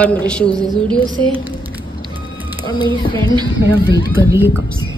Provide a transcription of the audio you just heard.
और मेरे शूज़ है ज़ूडियो से। और मेरी फ्रेंड मेरा वेट कर रही है कब से।